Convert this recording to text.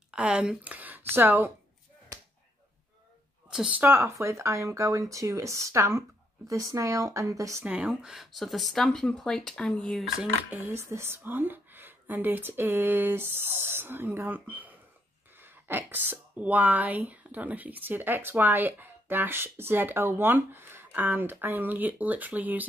So to start off with, I am going to stamp this nail and this nail. So the stamping plate I'm using is this one, and it is, hang on, XY, I don't know if you can see it, XY-Z01, and I am literally using